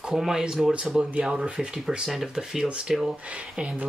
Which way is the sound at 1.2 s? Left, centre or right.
Right.